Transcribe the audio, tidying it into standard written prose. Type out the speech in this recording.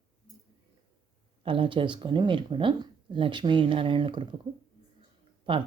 అలా చేసుకొని మీరు కూడా లక్ష్మీనారాయణ కృపకు.